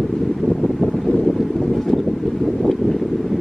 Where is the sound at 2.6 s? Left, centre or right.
Centre.